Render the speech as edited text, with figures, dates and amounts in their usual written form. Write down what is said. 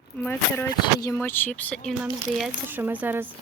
Ми, коротше, їмо чіпси, і нам здається, що ми зараз.